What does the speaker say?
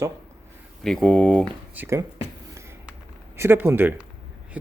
그리고 지금 휴대폰들.